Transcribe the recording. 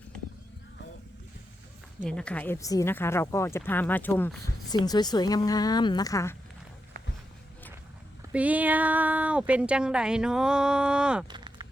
นี่นะคะ FC นะคะ เราก็จะพามาชมสิ่งสวยๆ งามๆนะคะ เปรี้ยวเป็นจังไดเนาะ